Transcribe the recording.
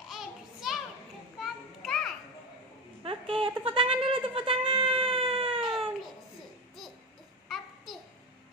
A, B, C, D, Oke, tepuk tangan dulu, tepuk tangan. B, C, D, E, F, G.